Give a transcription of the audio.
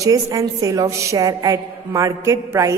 Purchase and sale of share at market price.